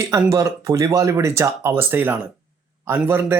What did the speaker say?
അൻവർ പുലിവാല് പിടിച്ച അവസ്ഥയിലാണ്. അൻവറിന്റെ